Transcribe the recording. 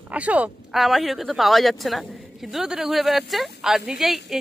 আসো। আর আমার হিরোকে তো পাওয়া যাচ্ছে না, দূরে দূরে ঘুরে বেড়াচ্ছে আর নিজেই।